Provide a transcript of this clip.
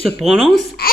Se prononce.